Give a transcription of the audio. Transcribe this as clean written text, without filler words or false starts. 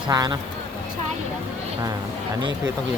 ชานะ ชาอยู่นะ อันนี้คือต้องกิน